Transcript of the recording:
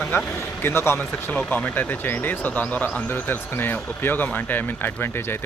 కింద కామెంట్ సెక్షన్లో కామెంట్ అయితే చేయండి. సో దాని ద్వారా అందరూ తెలుసుకునే ఉపయోగం అంటే I mean advantage అయితే.